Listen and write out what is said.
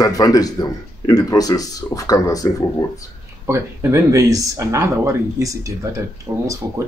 Disadvantage them in the process of canvassing for votes. Okay, and then there is another worrying incident that I almost forgot.